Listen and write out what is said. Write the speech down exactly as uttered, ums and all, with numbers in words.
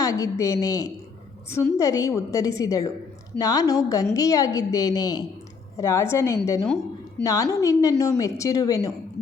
ಆಗಿದ್ದೇನೆ. ಸುಂದರಿ ಉತ್ತರಿಸಿದಳು, ನಾನು ಗಂಗೆಯಾಗಿದ್ದೇನೆ. ರಾಜನೆಂದನು, ನಾನು ನಿನ್ನನ್ನು ಮೆಚ್ಚಿರುವೆನು.